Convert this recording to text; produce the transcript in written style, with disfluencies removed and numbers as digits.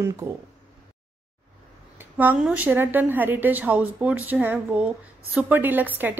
को। Wangnoo Sheraton heritage house boats जो हैं वो सुपर डीलक्स।